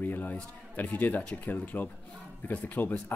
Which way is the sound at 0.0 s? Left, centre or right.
Left.